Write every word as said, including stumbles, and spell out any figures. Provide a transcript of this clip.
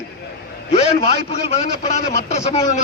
ஏன் வாய்ப்புகள் வழங்கப்படாத மற்ற சமூகங்கள்?